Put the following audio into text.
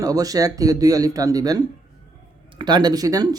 অবশ্যই 1 থেকে 2 আলিফ টান দিবেন, টানটা বেশি দেন।